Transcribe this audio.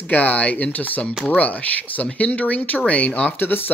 Guy into some brush, some hindering terrain off to the side.